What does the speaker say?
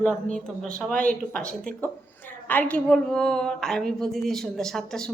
Blog নিয়ে, তোমরা সবাই একটু পাশে থেকো। আর কি বলবো, আমি প্রতিদিন সন্ধ্যা 7টার সময়।